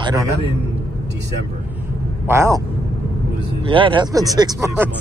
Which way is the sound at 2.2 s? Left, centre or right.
Centre.